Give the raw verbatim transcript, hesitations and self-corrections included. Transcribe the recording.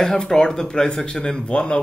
I have taught the price action in one hour.